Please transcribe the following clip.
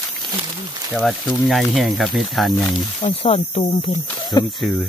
แต่ว่าตูมใหญ่แฮงครับ เห็ดถ่านใหญ่ อ่อนซ้อนตูมเพิ่น สมชื่อ